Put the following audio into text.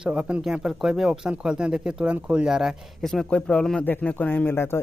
Open किया पर कोई भी ऑप्शन खोलते हैं देखिए तुरंत खुल जा रहा है, इसमें कोई प्रॉब्लम देखने को नहीं मिल रहा है। तो।